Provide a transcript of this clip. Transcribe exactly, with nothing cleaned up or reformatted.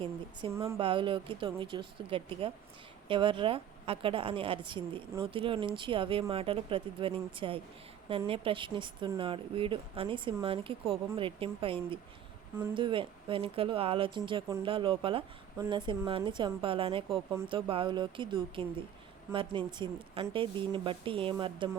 సింహం బావిలోకి తొంగిచూస్తూ గట్టిగా ఎవర్రా అక్కడ అని అరిచింది. నూతిలో నుంచి అవే మాటలు ప్రతిధ్వనించాయి. నన్నే ప్రశ్నిస్తున్నాడు వీడు అని సింహానికి కోపం రెట్టింపయింది. ముందు వెనుకలు ఆలోచించకుండా లోపల ఉన్న సింహాన్ని చంపాలనే కోపంతో బావిలోకి దూకింది. మరణించింది. అంటే దీన్ని బట్టి ఏం అర్థం?